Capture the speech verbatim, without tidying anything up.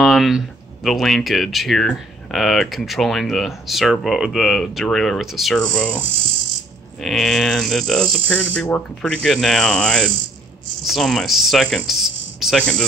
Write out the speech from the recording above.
On the linkage here, uh, controlling the servo, the derailleur with the servo, and it does appear to be working pretty good now. I had, it's on my second second.